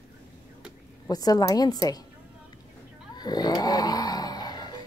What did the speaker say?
What's the lion say?